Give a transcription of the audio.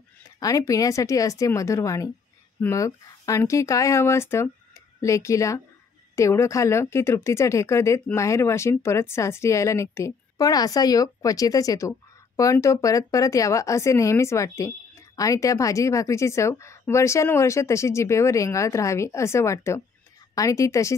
आणि पिण्यासाठी असते मधुर वाणी. मग आणखी काय हवं असतं लेकीला? तेवढं खाल्लं की तृप्तीचा ढेकर देत माहेरवाशीण परत सासरी यायला निघते. पण असा योग क्वचितच येतो. पण तो परत परत यावा असे नेहमीच वाटते आणि त्या भाजी भाकरीची चव वर्षानुवर्ष तशीच जिभेवर रेंगाळत राहावी असं वाटतं आणि ती तशीच.